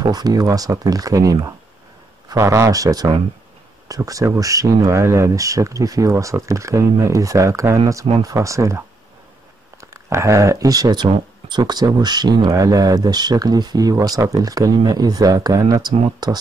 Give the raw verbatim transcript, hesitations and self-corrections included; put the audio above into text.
في وسط الكلمة. فراشة تكتب الشين على هذا الشكل في وسط الكلمة إذا كانت منفصلة. عائشة تكتب الشين على هذا الشكل في وسط الكلمة إذا كانت متصلة.